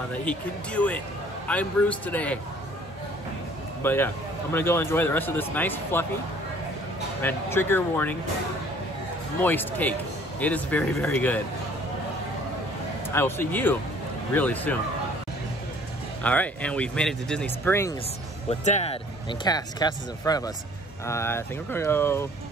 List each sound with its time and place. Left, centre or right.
0.1 s speech: centre
3.8 s speech: centre
7.2 s speech: centre
9.4 s speech: centre
13.1 s speech: centre
16.2 s speech: centre
18.5 s speech: left